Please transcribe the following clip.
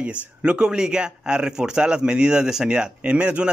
Lo que obliga a reforzar las medidas de sanidad. En menos de una